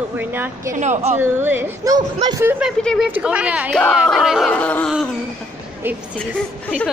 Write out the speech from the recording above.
We're not getting into the lift. No, my food might be there. We have to go back. Yeah, good idea. Oopsies.